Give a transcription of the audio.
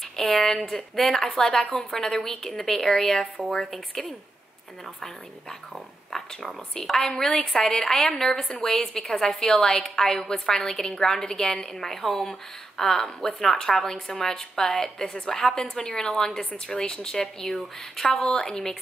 And then I fly back home for another week in the Bay Area for Thanksgiving. And then I'll finally be back home, back to normalcy. I'm really excited. I am nervous in ways because I feel like I was finally getting grounded again in my home with not traveling so much, but this is what happens when you're in a long distance relationship. You travel and you make